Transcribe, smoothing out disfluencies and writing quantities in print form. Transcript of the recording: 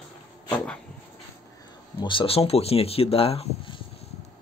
Olha lá. Vou mostrar só um pouquinho aqui da.